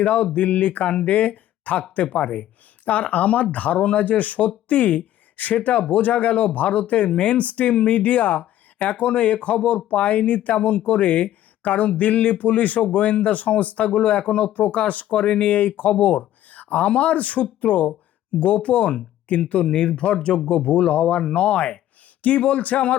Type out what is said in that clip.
দিল্লি কাণ্ডে থাকতে পারে। আর আমার ধারণা যে সত্যি, সেটা বোঝা গেল ভারতের main stream media এখনও এ খবর পায়নি তেমন করে, কারণ দিল্লি পুলিশ ও গোয়েন্দা সংস্থাগুলো এখনও প্রকাশ করেনি এই খবর। আমার সূত্র গোপন কিন্তু নির্ভরযোগ্য, ভুল হওয়ার নয়। কি বলছে আমার?